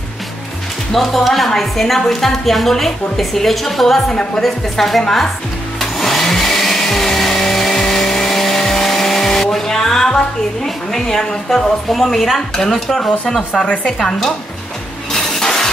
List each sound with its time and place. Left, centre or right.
0.9 s a woman's voice: centre
5.8 s vehicle: centre
11.9 s a woman's voice: centre
13.5 s speech: left
15.1 s shatter: centre